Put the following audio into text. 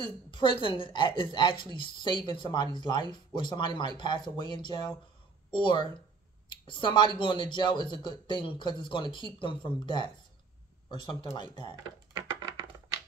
Prison is actually saving somebody's life, or somebody might pass away in jail, or somebody going to jail is a good thing because it's going to keep them from death or something like that.